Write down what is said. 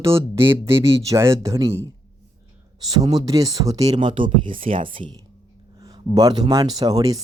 দেবদেবী জয়ধ্বনি সমুদ্রের স্রোতের মতো ভেসে আসে। বর্ধমান শহরের।